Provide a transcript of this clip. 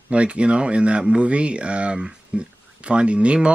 Like, you know, in that movie, Finding Nemo.